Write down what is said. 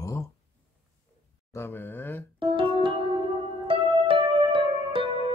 그 다음에.